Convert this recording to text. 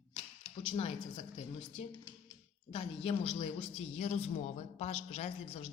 Починається з активності. Далі є можливості, є розмови. Паж жезлів завжди.